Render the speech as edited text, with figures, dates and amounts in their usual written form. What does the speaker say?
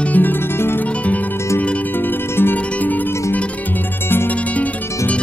(no speech)